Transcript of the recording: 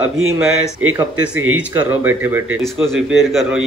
अभी मैं एक हफ्ते से यही कर रहा हूँ, बैठे बैठे इसको रिपेयर कर रहा हूँ।